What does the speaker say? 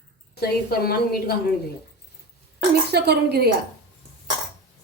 चवीप्रमाण मीठ घालून घेऊया. मिक्स करून घेऊया.